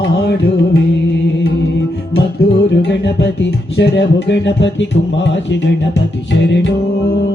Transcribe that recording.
ಮಾಡುವೆ. ಮದ್ದೂರು ಗಣಪತಿ, ಶರವು ಗಣಪತಿ, ಕುಂಬಾಶಿ ಗಣಪತಿ ಶರಣು.